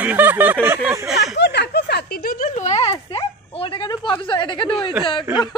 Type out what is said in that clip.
তাকো ছাতিটোতো লৈ আছে, ঔটেঙাটো পোৱাৰ পিছত এনেকে ধৰিছে আকৌ।